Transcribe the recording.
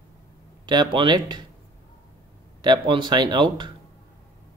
Tap on it, tap on sign out.